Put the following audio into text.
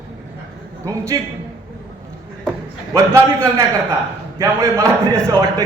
तुमची बदनामी करण्याकरता. त्यामुळे मला तरी असं वाटतं.